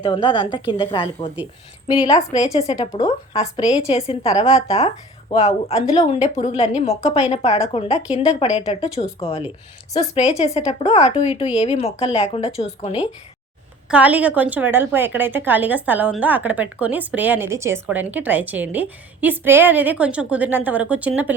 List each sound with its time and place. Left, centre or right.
0.0 s speech: left
13.8 s a woman's voice: centre